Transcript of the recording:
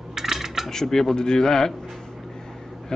I should be able to do that.